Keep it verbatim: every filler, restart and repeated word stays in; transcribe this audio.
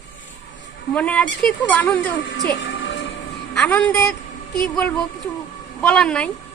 মনে আজকে খুব আনন্দ হচ্ছে। আনন্দের কি বলবো, কিছু বলার নাই।